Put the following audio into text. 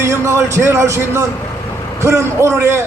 영광을 재현할 수 있는 그런 오늘의.